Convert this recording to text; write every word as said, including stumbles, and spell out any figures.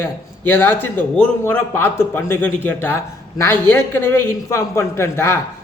ஏதாச்சும் இந்த ஒரு முறை பார்த்து பண்ணுங்கன்னு கேட்டால், நான் ஏற்கனவே இன்ஃபார்ம் பண்ணிட்டேன்டா.